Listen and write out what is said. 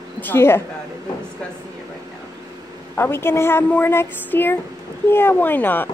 Talking about it. They're discussing it right now. Are we going to have more next year? Yeah, why not?